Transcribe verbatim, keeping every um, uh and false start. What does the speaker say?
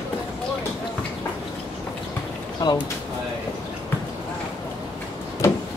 Hello。係。